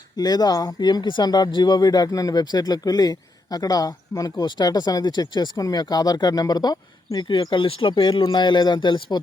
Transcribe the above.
లేదా pmkisan.gov.in అనే వెబ్సైట్లోకి వెళ్ళి అక్కడ మనకు స్టేటస్ అనేది చెక్ చేసుకొని మీ యొక్క ఆధార్ కార్డ్ నెంబర్తో మీకు యొక్క లిస్ట్లో పేర్లు ఉన్నాయా లేదా అని తెలిసిపోతుంది.